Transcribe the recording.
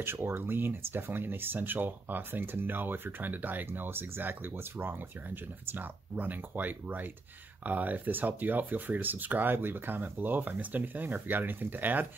Or lean. It's definitely an essential thing to know if you're trying to diagnose exactly what's wrong with your engine if it's not running quite right. If this helped you out, feel free to subscribe, leave a comment below if I missed anything or if you got anything to add.